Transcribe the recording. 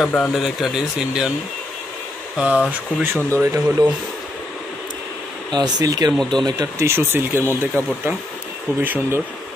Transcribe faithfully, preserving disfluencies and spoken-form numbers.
ব্র্যান্ডের একটা dress, Indian, খুবই সুন্দর। এটা হলো সিল্কের মধ্যে, অনেকটা টিস্যু সিল্কের মধ্যে কাপড়টা খুবই সুন্দর।